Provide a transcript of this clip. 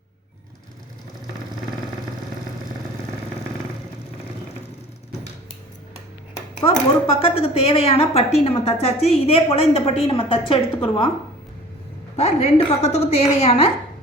இப்போ ஒரு பக்கத்துக்கு தேவையான பட்டி நம்ம தச்சாச்சு. இதே போல் இந்த பட்டியை நம்ம தச்சு எடுத்துக்கிடுவோம். இப்போ ரெண்டு பக்கத்துக்கும் தேவையான